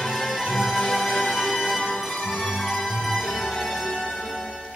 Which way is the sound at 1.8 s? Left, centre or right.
Centre.